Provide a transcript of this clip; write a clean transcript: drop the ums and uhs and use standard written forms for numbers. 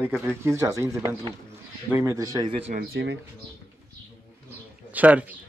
Adică să deschizi așa, să intre pentru 2,60 m înălțime. Ce-ar fi?